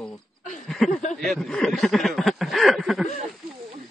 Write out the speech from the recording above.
Это, слышишь, Серега?